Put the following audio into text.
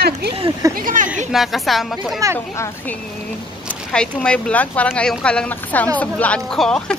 Nakasama ko itong aking hi to my vlog. Parang ngayon ka lang nakasama sa vlog ko.